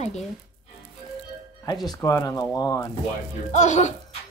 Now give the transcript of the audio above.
I do. I just go out on the lawn. Wipe your Oh.